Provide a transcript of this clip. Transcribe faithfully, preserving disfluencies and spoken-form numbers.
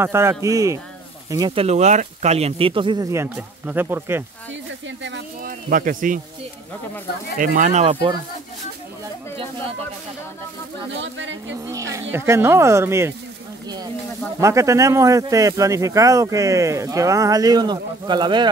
A estar aquí en este lugar calientito, sí se siente. No sé por qué. Sí, se siente vapor. Va que sí. Sí. Emana vapor. No, pero es que sí está bien. Es que no va a dormir. Más que tenemos este planificado que, que van a salir unos calaveras.